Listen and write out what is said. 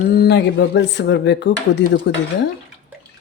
ಚೆನ್ನಾಗಿ ಬಬಲ್ಸ್ ಬರಬೇಕು ಕುದಿದು ಕುದಿದು.